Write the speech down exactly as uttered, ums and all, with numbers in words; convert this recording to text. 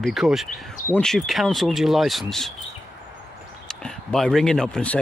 Because once you've cancelled your licence by ringing up and saying,